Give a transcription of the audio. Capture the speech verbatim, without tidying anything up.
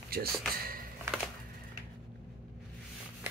Just